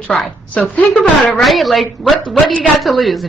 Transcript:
Try. So think about it, right? Like, what do you got to lose?